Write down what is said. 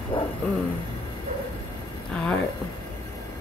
All right.